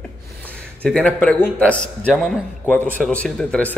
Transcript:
Si tienes preguntas, llámame 407-3.